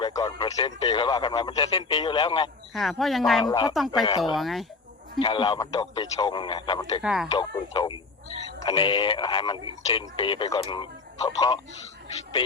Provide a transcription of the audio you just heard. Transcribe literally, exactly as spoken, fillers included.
ไปก่อนสิ้นปีค่อยว่ากันใหม่มันจะสิ้นปีอยู่แล้วไง ค่ะ เพราะยังไงมันก็ต้องไปต่อไง เรามันตกปีชงไงเรามันตก ค่ะ ตกปีชง อันนี้ให้มันสิ้นปีไปก่อนเพราะเพราะ ปี